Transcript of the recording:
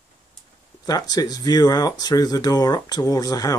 That's its view out through the door up towards the house.